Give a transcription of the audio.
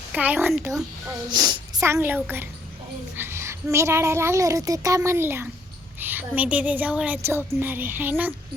काय म्हणतो सांग लवकर. मी रडायला लागलो. ऋतू काय म्हणला? मी दिदी जवळच झोपणार आहे, है ना?